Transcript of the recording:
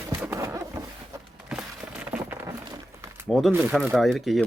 모든 등산을 다 이렇게.